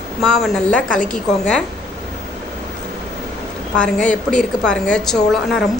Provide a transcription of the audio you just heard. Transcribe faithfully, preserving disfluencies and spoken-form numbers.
மாவை நல்லா கலக்கிக்கோங்க. பாருங்கள் எப்படி இருக்குது பாருங்கள் சோளம். ஆனால் ரொம்ப.